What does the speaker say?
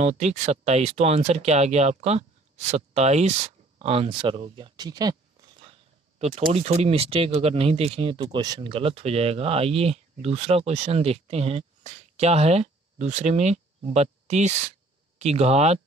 9 त्रिक 27, तो आंसर क्या आ गया आपका 27 आंसर हो गया। ठीक है, तो थोड़ी थोड़ी मिस्टेक अगर नहीं देखेंगे तो क्वेश्चन गलत हो जाएगा। आइए दूसरा क्वेश्चन देखते हैं क्या है। दूसरे में 32 की घात।